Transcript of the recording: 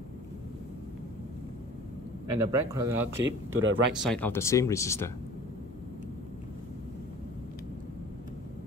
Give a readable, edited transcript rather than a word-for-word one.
And the black Crayola clip to the right side of the same resistor.